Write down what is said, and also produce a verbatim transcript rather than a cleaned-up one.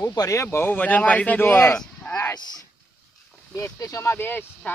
હું પરે બહુ વજન ભરી દીધો. બેસ બેસ કે શોમાં બેસ.